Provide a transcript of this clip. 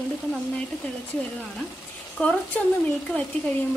ഇപ്പം നന്നായിട്ട് തിളച്ച് വരുവാണ്. കുറച്ചൊന്ന് മിൽക്ക് വറ്റി കഴിയുമ്പോൾ.